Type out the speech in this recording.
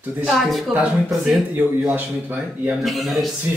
Tu dizes que desculpa. Estás muito presente e eu acho muito bem, e é a melhor maneira de se